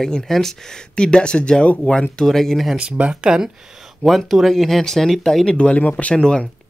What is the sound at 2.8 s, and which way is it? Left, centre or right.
Speech, right.